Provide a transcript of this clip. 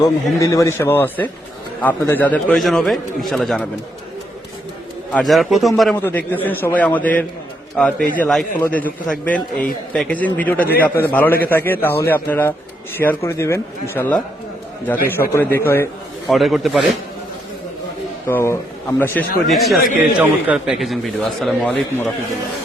এবং home delivery সেবাও আছে। আপনাদের যাদের প্রয়োজন হবে ইনশাল্লাহ জানাবেন। আর যারা প্রথমবারের মতো দেখতেছেন সবাই আমাদের পেজে লাইক ফলো দিয়ে যুক্ত থাকবেন। এই প্যাকেজিং ভিডিওটা যদি আপনাদের ভালো লেগে থাকে তাহলে আপনারা শেয়ার করে দিবেন ইনশাল্লাহ, যাতে সকলে দেখে অর্ডার করতে পারে। তো আমরা শেষ করে দিচ্ছি আজকে চমৎকার প্যাকেজিং ভিডিও। আসসালামু আলাইকুম রহমতুল্লাহ।